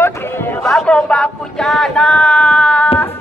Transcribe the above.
Bagomba kujyana.